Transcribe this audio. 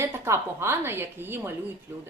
Не така погана, як її малюють люди.